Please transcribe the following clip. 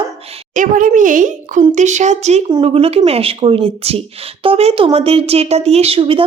এবার আমি এই খুন্তির সাহায্যে কুমড়োগুলোকে ম্যাশ করে নিচ্ছি। তবে তোমাদের যেটা দিয়ে সুবিধা।